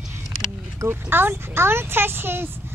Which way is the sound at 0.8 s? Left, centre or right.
Right.